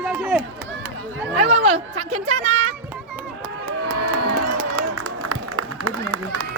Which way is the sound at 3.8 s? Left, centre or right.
Right.